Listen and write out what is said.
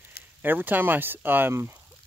Every time I'm